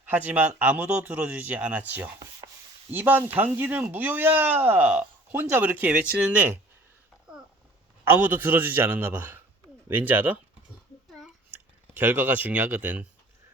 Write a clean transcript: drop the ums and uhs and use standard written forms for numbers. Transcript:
하지만 아무도 들어주지 않았지요. 이번 경기는 무효야! 혼자 이렇게 외치는데 아무도 들어주지 않았나 봐. 왠지 알아? 결과가 중요하거든.